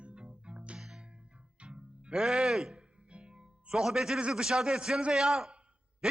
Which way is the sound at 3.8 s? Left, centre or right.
Centre.